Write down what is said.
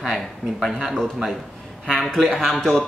ខែមានបញ្ហាដូរថ្មីហាមក្លៀកហាមចូល។